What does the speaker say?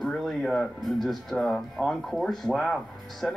Really just on course. Wow.